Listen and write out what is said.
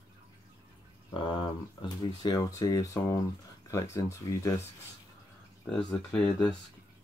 As VCLT, if someone collects interview discs, there's the clear disc.